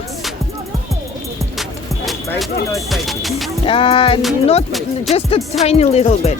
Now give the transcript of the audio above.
Spicy, no spicy? Not just a tiny little bit.